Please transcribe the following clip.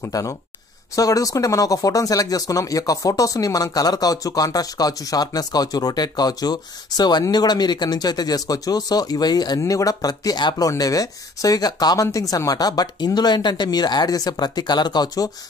ఉంటాను. సో ఇక్కడ చూసుకుంటే మనం ఒక ఫోటోని సెలెక్ట్ చేసుకున్నాం. ఈ యొక్క ఫొటోస్ ని మనం కలర్ కావచ్చు, కాంట్రాస్ట్ కావచ్చు, షార్ప్నెస్ కావచ్చు, రొటేట్ కావచ్చు. సో ఇవన్నీ కూడా మీరు ఇక్కడ నుంచి అయితే చేసుకోవచ్చు. సో ఇవి అన్ని కూడా ప్రతి యాప్ లో ఉండేవే. సో ఇవి కామన్ థింగ్స్ అనమాట. బట్ ఇందులో ఏంటంటే మీరు యాడ్ చేసే ప్రతి కలర్ కావచ్చు,